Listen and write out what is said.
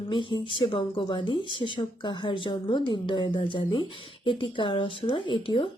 হিংসে বঙ্গবাণী, সেসব কাহার জন্ম নির্ণয় না জানি। এটি কার রচনা? এটিও